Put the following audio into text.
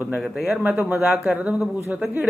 बंदा कहता है यार मैं तो मजाक कर रहा था, मैं तो पूछ रहा था।